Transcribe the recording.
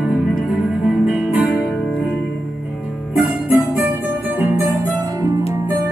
(no speech)